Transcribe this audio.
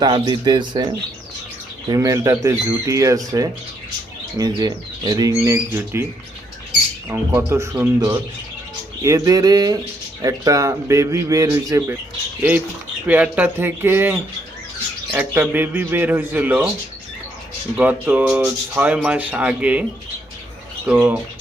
তা দিতেছে। ফিমেলটাতে ঝুটি আছে, এই যে রিংনেক ঝুটি, এবং কত সুন্দর। এদেরে একটা বেবি বের হয়েছে। এই পেয়ারটা থেকে একটা বেবি বের হয়েছিল গত 6 মাস আগে। তো।